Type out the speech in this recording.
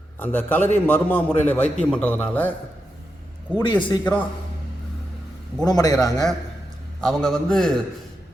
அந்த களரி மர்மா முறையில் வைத்தியம் பண்ணுறதுனால கூடிய சீக்கிரம் குணமடைகிறாங்க. அவங்க வந்து.